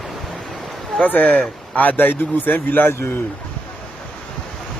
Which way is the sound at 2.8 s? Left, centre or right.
Left.